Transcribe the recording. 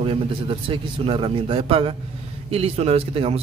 Obviamente ZX, una herramienta de paga. Y listo, una vez que tengamos